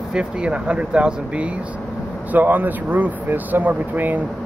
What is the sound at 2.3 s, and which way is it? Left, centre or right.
Speech, right.